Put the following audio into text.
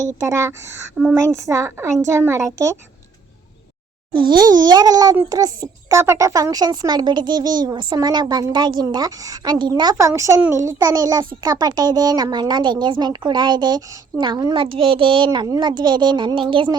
ಈ ಥರ moments enjoy ಮಾಡೋಕ್ಕೆ. ಈ ಇಯರಲ್ಲಂತೂ ಸಿಕ್ಕಾಪಟ್ಟೆ ಫಂಕ್ಷನ್ಸ್ ಮಾಡಿಬಿಟ್ಟಿದ್ದೀವಿ ಹೊಸ ಮನೆಗೆ ಬಂದಾಗಿಂದ. ಆ್ಯಂಡ್ ಇನ್ನೂ ಫಂಕ್ಷನ್ ನಿಲ್ತಾನೆ ಇಲ್ಲ, ಸಿಕ್ಕಾಪಟ್ಟೆ ಇದೆ. ನಮ್ಮ ಅಣ್ಣಂದು ಎಂಗೇಜ್ಮೆಂಟ್ ಕೂಡ ಇದೆ, ಇನ್ನು ಅವನ ಮದುವೆ ಇದೆ, ನನ್ನ ಮದುವೆ ಇದೆ, ನನ್ನ ಎಂಗೇಜ್ಮೆಂಟ್.